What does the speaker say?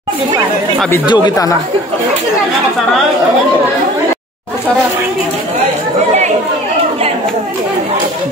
Video kita na.